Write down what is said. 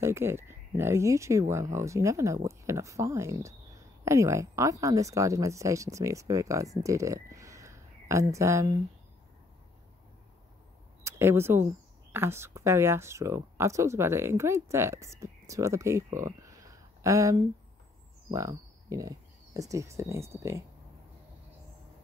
So good. No YouTube wormholes. You never know what you're going to find. Anyway, I found this guided meditation to meet spirit guides and did it. And it was all very astral. I've talked about it in great depth to other people. Well, you know, as deep as it needs to be.